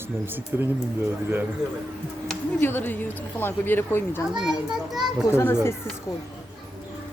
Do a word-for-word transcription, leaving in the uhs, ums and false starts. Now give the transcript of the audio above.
Siktirin gidin diyordur yani. Bu videoları YouTube falan koy, bir yere koymayacaksın değil mi? Koysan da Bakarız ya. sessiz koy.